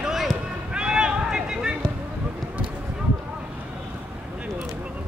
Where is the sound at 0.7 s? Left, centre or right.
Right.